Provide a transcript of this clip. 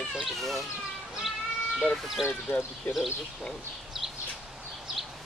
I could run. Better prepared to grab the kiddos this time.